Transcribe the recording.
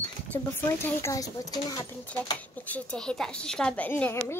So before I tell you guys what's gonna happen today, make sure to hit that subscribe button down.